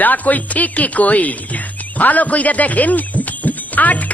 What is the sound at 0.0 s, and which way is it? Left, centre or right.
Speech, left.